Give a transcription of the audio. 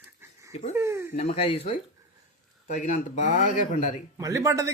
ఇప్పుడు నిమ్మకాయ తీసిపోయి తగినంత బాగా పిండాలి. మళ్ళీ పడ్డది.